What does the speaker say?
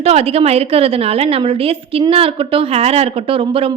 அதிகமாக இருக்கிறதுனால நம்மளுடைய ஸ்கின்னாக இருக்கட்டும், ஹேராக இருக்கட்டும் ரொம்ப ரொம்ப.